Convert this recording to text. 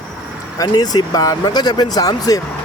อันนี้ 10 บาทมันก็จะเป็น 30